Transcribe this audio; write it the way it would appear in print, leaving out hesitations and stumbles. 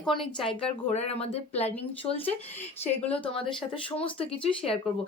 অনেক জায়গার ঘোরার আমাদের প্ল্যানিং চলছে, সেগুলো তোমাদের সাথে সমস্ত কিছু শেয়ার করব।